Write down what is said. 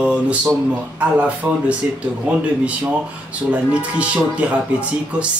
Nous sommes à la fin de cette grande émission sur la nutrition thérapeutique.